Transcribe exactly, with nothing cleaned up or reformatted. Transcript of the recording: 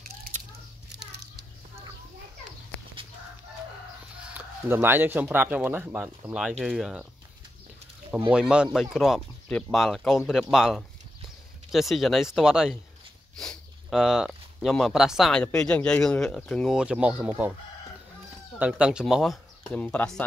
តម្លៃនេះខ្ញុំប្រាប់ខ្ញុំបងណាបាទតម្លៃគឺប្រាំមួយម៉ឺនបីគ្រាប់ព្រៀបបាល់កូនព្រៀបបាល់ចេះស៊ីចំណីស្ទាត់អីអឺខ្ញុំប្រាសាយទៅពេលអញ្ចឹងនិយាយរឿងកងួច្រមុះបងប្អូនតឹងតឹងច្រមុះខ្ញុំប្រាសា។